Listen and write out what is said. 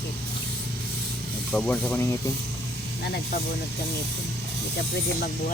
Nagpabunot ako ng ngipin. Na nagpabunot kang ngipin. Hindi ka pwede magbuhat.